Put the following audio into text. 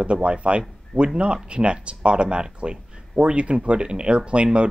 The Wi-Fi would not connect automatically. Or you can put it in airplane mode.